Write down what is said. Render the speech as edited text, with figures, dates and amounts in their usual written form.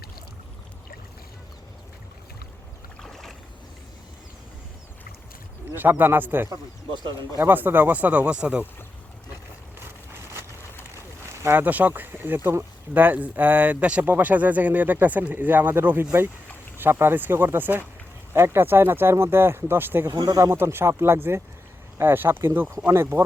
সাবধান আসতে। বস্তা দাও, বস্তা দাও, বস্তা দাও। দর্শক, এই যে দেশে প্রবাসে যে যেখান থেকে দেখতেছেন, এই যে আমাদের রফিক ভাই সাপটা রেস্কিউ করতেছে। একটা চায়না চায়ের মধ্যে 10 থেকে 15টার মতন সাপ লাগছে। সাপ কিন্তু অনেক বড়।